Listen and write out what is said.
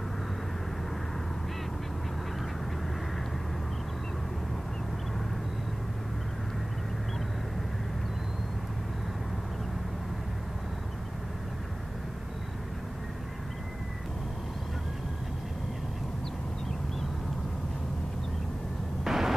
(no speech)